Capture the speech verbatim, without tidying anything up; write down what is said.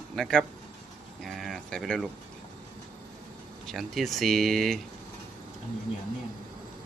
นะครับ อ่าใส่ไปเลยลูก ชั้นที่สี่ อันนี้เหนียวเนี่ย